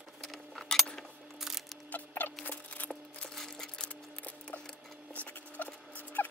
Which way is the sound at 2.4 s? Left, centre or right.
Left.